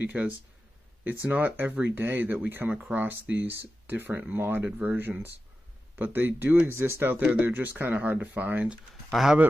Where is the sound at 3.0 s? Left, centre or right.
Right.